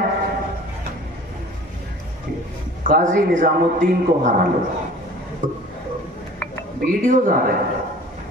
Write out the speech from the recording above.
काजी निजामुद्दीन को हरा लो। वीडियोज आ रहे हैं।